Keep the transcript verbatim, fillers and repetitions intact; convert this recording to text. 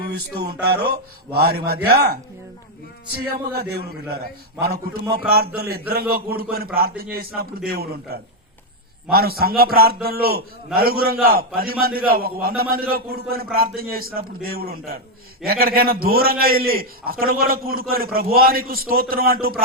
అనుభవిస్తూ ఉంటారో వారి మధ్య నిశ్చయముగా దేవుడు బిడ్డలారా. మన కుటుంబ ప్రార్థనలు ఇద్దరంగా కూడుకొని ప్రార్థన చేసినప్పుడు దేవుడు ఉంటాడు. మనం సంఘ ప్రార్థనలో నలుగురంగా, పది మందిగా, ఒక వంద మందిగా కూడుకొని ప్రార్థన చేసినప్పుడు దేవుడు ఉంటాడు. ఎక్కడికైనా దూరంగా వెళ్ళి అక్కడ కూడా కూడుకొని ప్రభువా నీకు స్తోత్రం అంటూ.